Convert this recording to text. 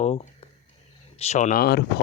সোনার।